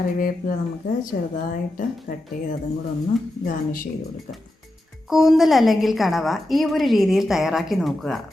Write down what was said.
കറിവേപ്പില നമുക്ക് ചെറുതായിട്ട് കട്ട് ചെയ്ത് അതും കൂടെ ഒന്ന് ഗാർണിഷ് ചെയ്ത് കൊടുക്കാം. കൂന്തൽ അല്ലെങ്കിൽ കണവ ഈ ഒരു രീതിയിൽ തയ്യാറാക്കി നോക്കുക.